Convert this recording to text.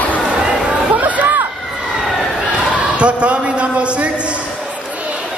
Tatami number 6.